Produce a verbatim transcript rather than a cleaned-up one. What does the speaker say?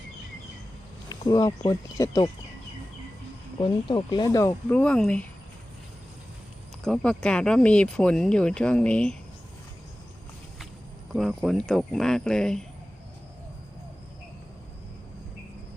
กลัวฝนจะตก ฝนตกและดอกร่วงนี่ ก็ประกาศว่ามีฝนอยู่ช่วงนี้ กลัวฝนตกมากเลย